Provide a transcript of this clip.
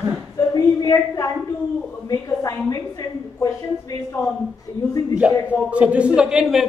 So we had planned to make assignments and questions based on using the chatbot. So this is again where